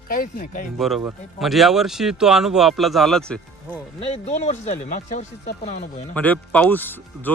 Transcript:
काहीच नाही, काही. बरोबर, म्हणजे यावर्षी तो अनुभव आपला झालाच आहे. हो, नाही, 2 वर्ष झाले. मागच्या वर्षीचा पण अनुभव आहे ना. म्हणजे पाऊस जो.